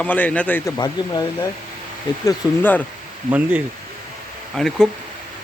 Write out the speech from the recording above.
आम्हाला येण्याचं इथं भाग्य मिळालेलं आहे. इतकं सुंदर मंदिर आणि खूप.